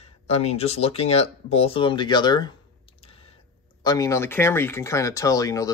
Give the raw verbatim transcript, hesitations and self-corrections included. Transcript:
I mean, just looking at both of them together, I mean, on the camera, you can kind of tell, you know, the